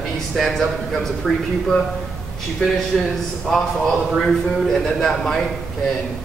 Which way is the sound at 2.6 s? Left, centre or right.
Centre.